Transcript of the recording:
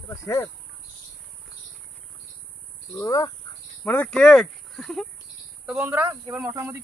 এটা শেপ ও মানে কেক। তো বন্ধুরা এবার মশলার মধ্যে।